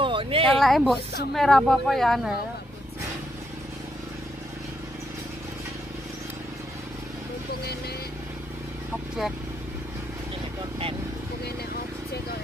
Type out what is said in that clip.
Keleke mbok zoom ora apa-apa ya, Ana. Mumpung enek objek. Enek konten. Mumpung enek objek kok.